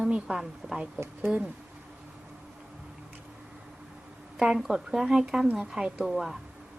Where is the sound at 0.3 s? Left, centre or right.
Right.